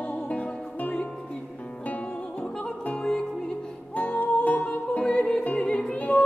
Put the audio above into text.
Oh, how quickly, oh, how quickly, oh, how quickly.